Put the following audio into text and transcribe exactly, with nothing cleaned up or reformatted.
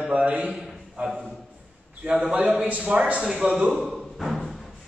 By uh, two. So we have the value of h bar, so equal to